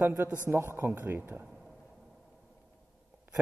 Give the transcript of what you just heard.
Dann wird es noch konkreter.